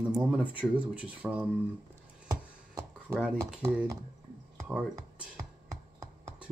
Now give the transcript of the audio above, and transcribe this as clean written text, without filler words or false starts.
The Moment of Truth, which is from Karate Kid Part